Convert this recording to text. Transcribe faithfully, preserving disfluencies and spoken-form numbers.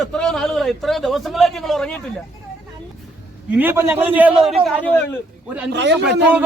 എത്രയോ നാളുകളായി, എത്രയോ ദിവസങ്ങളായിട്ട് ഞങ്ങൾ ഉറങ്ങിയിട്ടില്ല. ഇനിയിപ്പോ ഞങ്ങൾ ചെയ്യുന്ന ഒരു കാര്യമേ ഉള്ളൂ, ഒരു അഞ്ച് ലിറ്റർ പെട്രോൾ.